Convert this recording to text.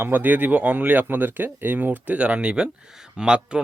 আমরা দিয়ে দিব অনলি আপনাদেরকে এই মুহূর্তে যারা নেবেন মাত্র।